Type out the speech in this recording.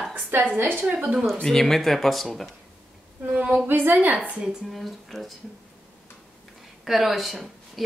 Кстати, знаешь, о чем я подумала? И немытая посуда. Ну, мог бы и заняться этим, между прочим. Короче,